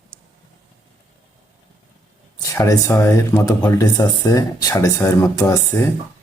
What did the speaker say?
6.5-এর মতো ভোল্টেজ আছে, 6.5-এর মতো আছে।